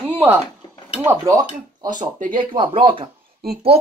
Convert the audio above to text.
uma broca. Olha só, peguei aqui uma broca um pouco